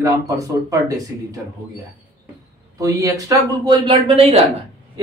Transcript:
ग्राम पर डेसीलीटर हो गया है। तो ये extra glucose blood में नहीं रहना है।